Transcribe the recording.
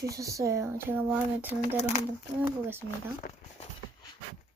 주셨어요. 제가 마음에 드는 대로 한번 꾸며보겠습니다.